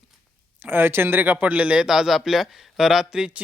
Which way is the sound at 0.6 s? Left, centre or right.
Right.